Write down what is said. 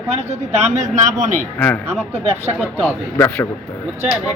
ওখানে যদি দামে না বনে, হ্যাঁ। আমার তো ব্যবসা করতে হবে। ব্যবসা করতে হবে। বুঝছেন?